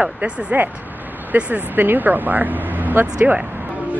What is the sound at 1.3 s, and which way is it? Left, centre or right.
Speech, right.